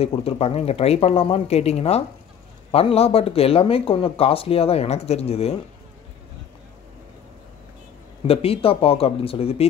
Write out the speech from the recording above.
கொடுத்துருப்பாங்க. இங்கே ட்ரை பண்ணலாமான்னு கேட்டிங்கன்னா பண்ணலாம். பட் எல்லாமே கொஞ்சம் காஸ்ட்லியாக தான் எனக்கு தெரிஞ்சுது. இந்த பீத்தா பாக் அப்படின்னு சொல்லிது.